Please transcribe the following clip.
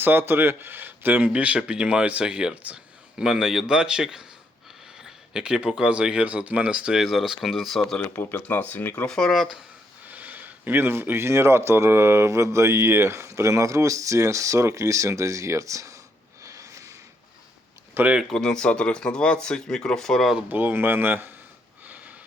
Конденсатори, тим більше піднімаються герци. У мене є датчик, який показує герц. От у мене стоять зараз конденсатори по 15 мікрофарад. Генератор видає при нагрузці 48 десь герц. При конденсаторах на 20 мікрофарад було в мене.